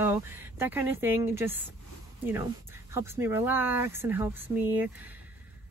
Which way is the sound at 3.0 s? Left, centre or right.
Centre.